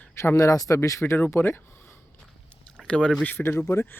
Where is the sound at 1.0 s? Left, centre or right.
Left.